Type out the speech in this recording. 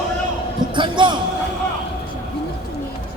북한과.